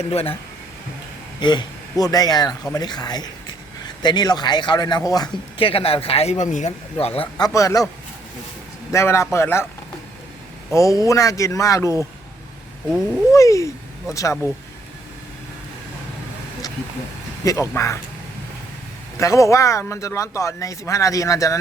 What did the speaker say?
ด้วยนะ เอ๊ะพูดได้ไงล่ะเขาไม่ได้ขาย แต่นี่เราขายให้เขาเลยนะ เพราะว่าแค่ขนาดขายบะหมี่ก็บอกแล้วเอาเปิดแล้ว ได้เวลาเปิดแล้ว โอ้น่ากินมากดู อุ้ยรสชาบู พริกออกมา แต่เขาบอกว่ามันจะร้อนต่อใน 15 นาทีหลังจากนั้น